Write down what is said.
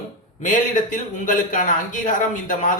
மேலிடத்தில் உங்களுக்கான அங்கீகாரம் இந்த மாதம்.